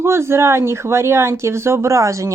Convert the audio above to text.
З ранніх варіантів зображення.